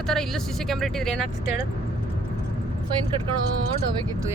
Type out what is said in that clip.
ಥರ ಇಲ್ಲೂ CC camera ಇಟ್ಟಿದ್ರೆ ಏನಾಗ್ತಿತ್ತು ಹೇಳು? ಫೈನ್ ಕಟ್ಕೊಂಡು ಹೋಗ್ಬೇಕಿತ್ತು.